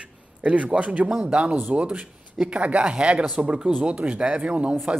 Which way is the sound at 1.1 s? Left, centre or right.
Right.